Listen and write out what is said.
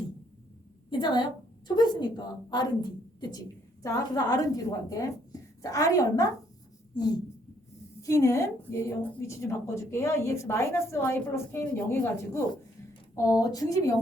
괜찮아요? 접했으니까 R은 D. 됐지? 자, 그래서 R은 D로 갈게. 자, R이 얼마? 2. D는 얘 위치 좀 바꿔줄게요. 2x 마이너스 y 플러스 k는 0 해가지고 중심이 0.